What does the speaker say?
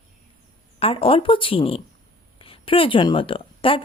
আর অল্প চিনি প্রয়োজন মতো। তারপর।